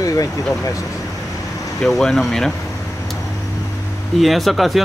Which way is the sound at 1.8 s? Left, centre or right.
Centre.